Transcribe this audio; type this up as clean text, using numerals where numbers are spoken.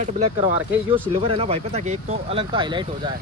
Black करवा रखे, यो silver है ना भाई, पता कि एक तो अलग तो हाईलाइट हो जाए।